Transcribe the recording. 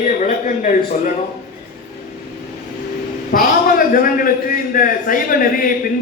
விளக்கங்கள் சொல்லணும். பாமர ஜனங்களுக்கு இந்த சைவ நெறியை.